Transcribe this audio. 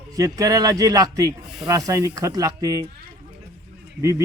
शेतकऱ्याला जे लागते, रासायनिक खत लागते, बी.